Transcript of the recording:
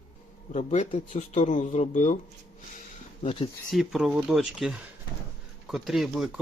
Робити цю сторону зробив. Значить, всі проводочки, котрі були.